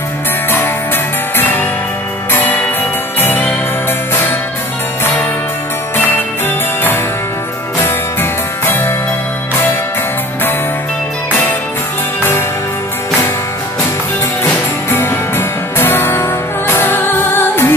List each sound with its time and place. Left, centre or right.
1.3 s music: left
7.8 s music: left
14.5 s music: left